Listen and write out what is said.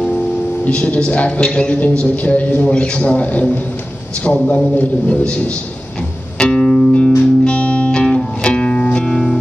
You should just act like everything's okay, even when it's not, and it's called Lemonade and Roses.